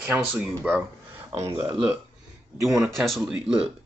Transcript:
Cancel you, bro. Oh God, look. You want to cancel? Look.